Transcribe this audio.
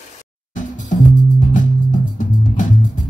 (no speech)